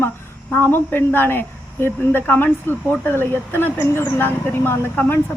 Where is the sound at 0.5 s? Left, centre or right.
Left.